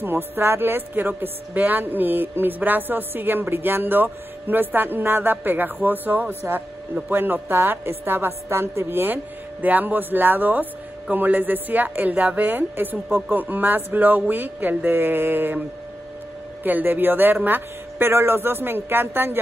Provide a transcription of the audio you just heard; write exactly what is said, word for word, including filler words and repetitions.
Mostrarles, quiero que vean mi, mis brazos siguen brillando, no está nada pegajoso, o sea, lo pueden notar, está bastante bien de ambos lados. Como les decía, el de Avène es un poco más glowy que el de, que el de Bioderma, pero los dos me encantan.